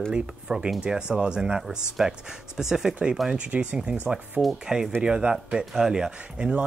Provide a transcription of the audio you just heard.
Leapfrogging DSLRs in that respect, specifically by introducing things like 4K video that bit earlier, in